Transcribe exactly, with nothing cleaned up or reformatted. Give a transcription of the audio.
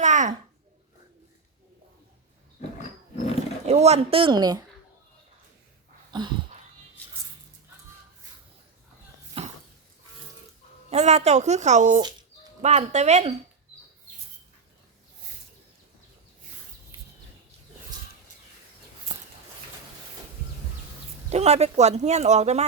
ล่ะ ไอ้อ้วนตึ้งนี่ นั่นว่าเจ้าคือเขา บ้านตะเว้น จังหน่อยไปกวนเฮียนออกได้มา